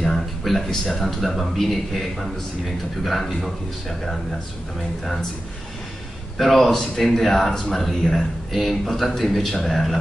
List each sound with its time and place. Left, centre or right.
0.0 s speech: centre
6.3 s speech: centre